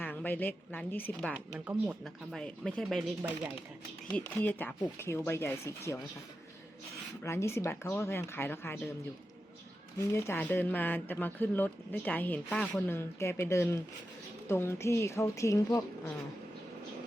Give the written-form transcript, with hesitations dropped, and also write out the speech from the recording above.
างใบเล็กร้าน20 บาทมันก็หมดนะคะ ใบไม่ใช่ใบเล็กใบใหญ่ค่ะ ที่ยายจ๋าปลูกเคลใบใหญ่สีเขียวนะคะ ร้าน20 บาทเขาก็ยังขายราคาเดิมอยู่ นี่ยายจ๋าเดินมาจะมาขึ้นรถยายจ๋าเห็นป้าคนหนึ่งแกไปเดิน ตรงที่เขาทิ้งพวก